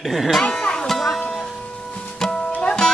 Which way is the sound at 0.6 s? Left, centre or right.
Left.